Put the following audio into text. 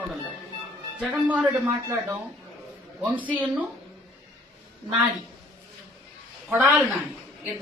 జగన్మోహన్ రెడ్డి మాట్లాడడం వంశీను నాని, కొడాలి నాని.